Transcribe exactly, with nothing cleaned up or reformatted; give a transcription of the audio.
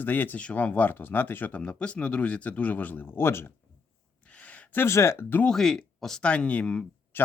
Здається, що вам варто знати, що там написано, друзі, це дуже важливо. Отже, це вже другий останній.